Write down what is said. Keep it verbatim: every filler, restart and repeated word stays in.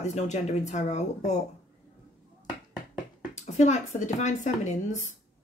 There's no gender in tarot, but I feel like for the divine feminines,